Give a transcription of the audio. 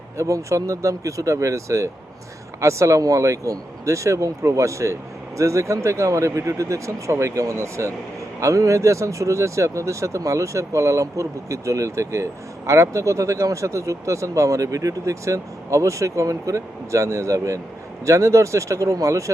এবং স্বর্ণের দাম কিছুটা বেড়েছে। আসসালামু আলাইকুম। দেশে এবং প্রবাসে যে যেখান থেকে আমার এই ভিডিওটি দেখছেন সবাই কেমন আছেন? আমি মেহেদী হাসান সুরজ আছি আপনাদের সাথে মালয়েশিয়ার কুয়ালালামপুর বুকিত জলিল থেকে। আর আপনি কোথা থেকে আমার সাথে যুক্ত আছেন বা আমার এই ভিডিওটি দেখছেন অবশ্যই কমেন্ট করে জানিয়ে যাবেন। জানিয়ে দেওয়ার চেষ্টা করব মালয়েশিয়ার।